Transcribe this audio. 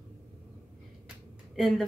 In the